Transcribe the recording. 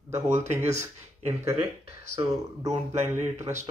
The whole thing is incorrect, so don't blindly trust.